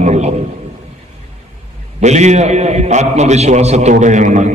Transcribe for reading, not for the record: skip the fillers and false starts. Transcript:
വലിയ ആത്മവിശ്വാസത്തോടെയാണ്.